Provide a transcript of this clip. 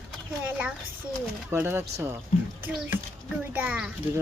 হ্যাঁ, লাগছি। কয়টা রাখছো? দুটা। দুটো।